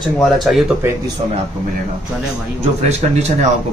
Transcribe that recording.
वाला चाहिए तो 3500 में आपको मिलेगा। चले भाई, जो फ्रेश कंडीशन है आपको।